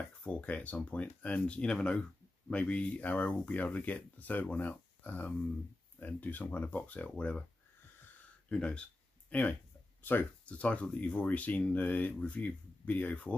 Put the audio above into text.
4K at some point, and you never know, maybe Arrow will be able to get the third one out and do some kind of box set or whatever. Who knows? Anyway, so the title that you've already seen the review video for.